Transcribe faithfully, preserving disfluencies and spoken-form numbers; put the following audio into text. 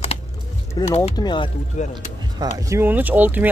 Pulini olti ming aytib o'tib beraman. Ha, ikki ming o'n uch, olti ming.